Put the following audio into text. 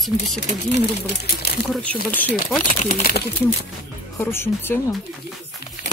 71 рубль. Ну, короче, большие пачки и по таким хорошим ценам.